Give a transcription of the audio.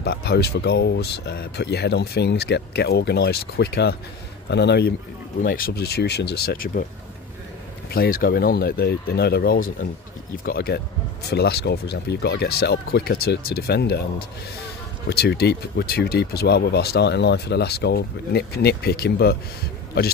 Back post for goals, put your head on things, get organised quicker. And I know we make substitutions, etc., but players going on, they know their roles, and you've got to get, for the last goal, for example, you've got to get set up quicker to defend it. And we're too deep as well with our starting line for the last goal. Nitpicking, but I just